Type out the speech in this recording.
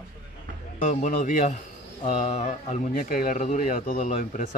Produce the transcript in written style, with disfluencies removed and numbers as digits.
Buenos días a Almuñécar y la Herradura y a todos los empresarios.